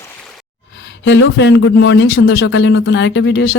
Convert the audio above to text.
Hello friend, good morning. সুন্দর সকালে নতুন আরেকটা ভিডিওর।